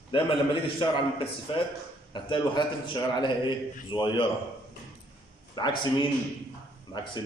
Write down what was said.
دايما لما تيجي تشتغل على المكثفات هتلاقي الوحدات اللي انت شغال عليها إيه؟ صغيرة. بعكس مين؟ بعكس.